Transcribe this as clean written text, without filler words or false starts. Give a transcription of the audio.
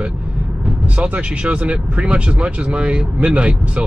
But salt actually shows in it pretty much as much as my MidNite cell